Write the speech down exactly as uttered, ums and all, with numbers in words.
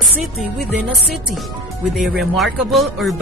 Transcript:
City within a city, with a remarkable urban.